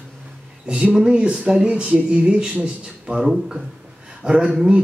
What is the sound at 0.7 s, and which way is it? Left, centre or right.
Speech, centre.